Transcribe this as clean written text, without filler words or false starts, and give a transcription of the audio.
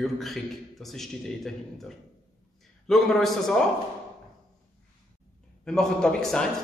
Wirkung. Das ist die Idee dahinter. Schauen wir uns das an. Wir machen da, wie gesagt,